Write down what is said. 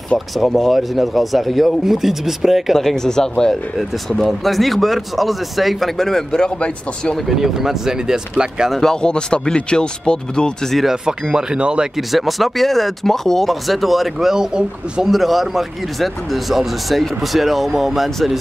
Fuck, ze gaan mijn haar zien en ze gaan zeggen: yo, we moeten iets bespreken. Dan gingen ze zeggen van: ja, het is gedaan. Dat is niet gebeurd, dus alles is safe. En ik ben nu in Brugge bij het station. Ik weet niet of er mensen zijn die deze plek kennen. Wel gewoon een stabiele chill spot. Ik bedoel, het is hier fucking marginaal dat ik hier zit. Maar snap je, het mag gewoon. Ik mag zitten waar ik wil. Ook zonder haar mag ik hier zitten. Dus alles is safe. Er passeren allemaal mensen en je